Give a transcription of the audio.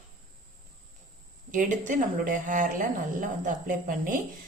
எடுத்து நம்மளுடைய ஹேரில் நல்லா வந்து அப்ளை பண்ணி.